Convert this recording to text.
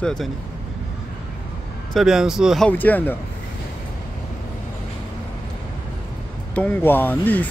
在这里，这边是后建的东莞丽。